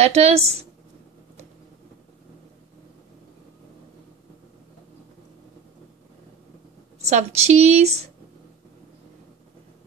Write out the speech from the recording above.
Lettuce, some cheese.